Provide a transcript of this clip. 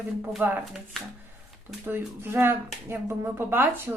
Він повернеться. Тобто вже якби ми побачили.